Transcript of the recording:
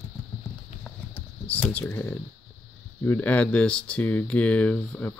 Sensor head. You would add this to give a